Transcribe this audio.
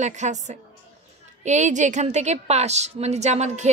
লেখা আছে। এই যে এখান থেকে পাশ, মানে জামার ঘের।